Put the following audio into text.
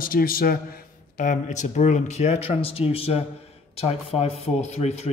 Transducer. It's a Brüel and Kjær transducer, type 5433.